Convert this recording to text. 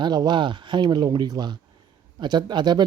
เราว่าให้มันลงดีกว่า อาจจะเป็น